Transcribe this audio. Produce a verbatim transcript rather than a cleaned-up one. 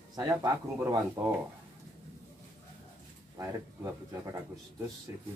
Saya Pak Agung Purwanto, lahir dua puluh delapan Agustus seribu.